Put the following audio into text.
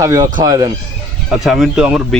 খাবি, খাওয়াই দেন। আচ্ছা, আমি একটু আমার।